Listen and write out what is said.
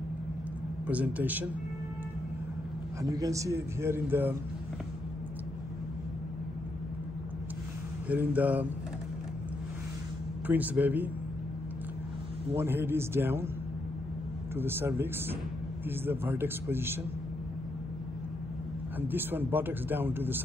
Presentation, and you can see it here in the twins baby, one head is down to the cervix. This is the vertex position, and this one buttocks down to the